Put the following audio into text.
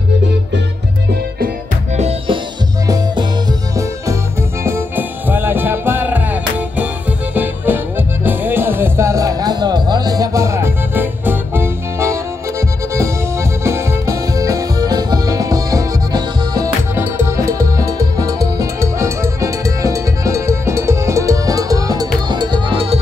Para la chaparra, que hoy nos está rajando. ¡Órale, chaparra!